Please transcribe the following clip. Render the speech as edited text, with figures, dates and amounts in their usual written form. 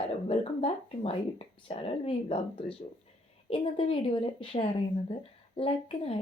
Welcome back to my YouTube channel V vlog Thrissur. ഇന്നത്തെ വീഡിയോയിൽ share ചെയ്യുന്നത് ലക്കിനായിട്ട്.